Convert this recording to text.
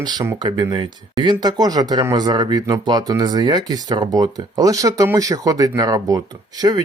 Іншому кабінеті. І він також отримує заробітну плату не за якість роботи, а лише тому, що ходить на роботу. Що